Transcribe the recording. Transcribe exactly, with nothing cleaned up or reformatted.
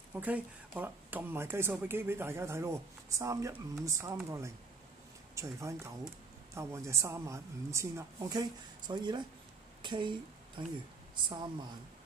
OK，好啦，撳埋計數機俾大家睇咯，三一五三個零除翻九，答案就係三萬五千啦。OK，所以咧 K 等於三萬。